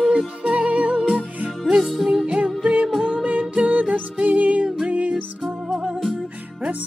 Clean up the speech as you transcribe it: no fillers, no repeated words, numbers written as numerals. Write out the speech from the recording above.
Fail, listening every moment to the Spirit's call. Rest.